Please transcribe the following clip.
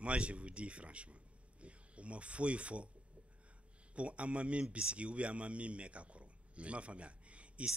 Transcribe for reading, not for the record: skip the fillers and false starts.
Moi, je vous dis franchement, u ma foyi fɔ ko an ma min bisigi ou bien an ma min mɛn ka kɔrɔ. I m'a faamuya.